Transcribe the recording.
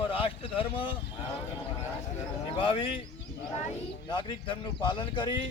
રાષ્ટ્ર ધર્મ નિભાવી, નાગરિક ધર્મનું પાલન કરી.